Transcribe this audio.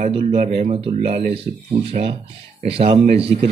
उबैदुल्लाह रहमतुल्लाह अलैह से पूछा कि साहब मैं ज़िक्र।